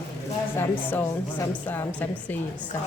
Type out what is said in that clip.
32 33 34